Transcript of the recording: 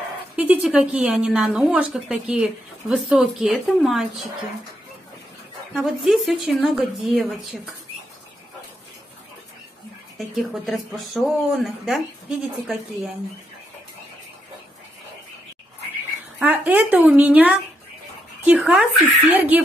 Видите, какие они на ножках, такие высокие. Это мальчики. А вот здесь очень много девочек. Таких вот распушенных, да? Видите, какие они? А это у меня Техас и Сергиев.